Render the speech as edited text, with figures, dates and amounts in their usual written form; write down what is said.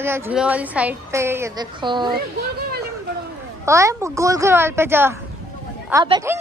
झूले वाली साइड पे, ये देखो। ओए गोल गोल वाले पे जा, आप बैठेंगे।